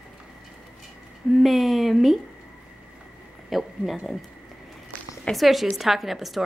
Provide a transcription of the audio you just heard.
Mammy. Nope, nothing. I swear she was talking up a storm.